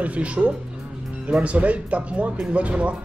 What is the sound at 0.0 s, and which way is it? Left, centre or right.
Speech, right.